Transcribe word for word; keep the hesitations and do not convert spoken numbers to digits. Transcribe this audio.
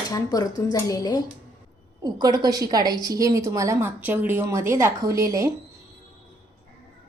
छान परतून झालेले. उकड कशी काढायची हे मी तुम्हाला मागच्या व्हिडिओमध्ये दाखवलेलं आहे.